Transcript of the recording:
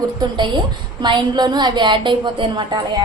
గుర్తుంటాయి, మైండ్లోనూ అవి యాడ్ అయిపోతాయి అనమాట. అలా.